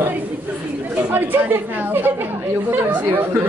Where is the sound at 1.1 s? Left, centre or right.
Right.